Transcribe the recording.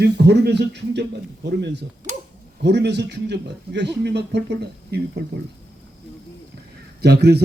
지금 걸으면서 충전받는, 걸으면서 충전받는. 그러니까 힘이 막 펄펄 나. 힘이 펄펄 나. 자, 그래서.